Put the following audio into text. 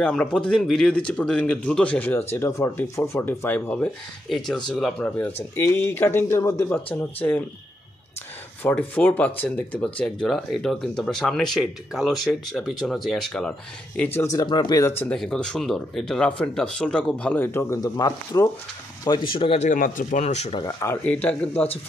আমরা প্রতিদিন ভিডিও দিচ্ছি, প্রতিদিনকে দ্রুত শেষ হয়ে যাচ্ছে। এটা 44, 45 হবে। এই চেলসিগুলো আপনারা পেয়ে যাচ্ছেন। এই কাটিংটার মধ্যে পাচ্ছেন হচ্ছে 44 পাচ্ছেন, দেখতে পাচ্ছি এক জোড়া। এটাও কিন্তু আপনার সামনে শেড, কালো শেড, পিছনে হচ্ছে অ্যাশ কালার। এই চেলসিটা আপনারা পেয়ে যাচ্ছেন, দেখেন কত সুন্দর। এটা rough and tough, সোলটা খুব ভালো। এটাও কিন্তু মাত্র 3500 টাকার জায়গায় মাত্র 1500 টাকা। আর এটা কিন্তু আছে।